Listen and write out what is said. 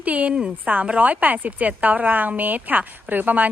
ดิน 387 ตารางเมตรค่ะ หรือประมาณ